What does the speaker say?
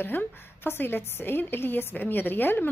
درهم فاصلة 90 اللي هي 700 ريال.